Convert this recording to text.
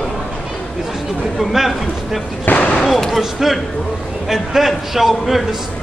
This is the book of Matthew, chapter 24, verse 30. And then shall appear the